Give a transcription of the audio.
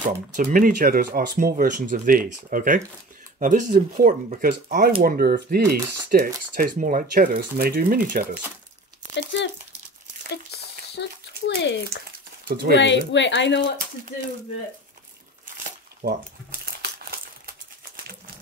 From. So mini cheddars are small versions of these, okay? Now this is important because I wonder if these sticks taste more like cheddars than they do mini cheddars. It's a twig. It's a twig, wait, I know what to do with it. What?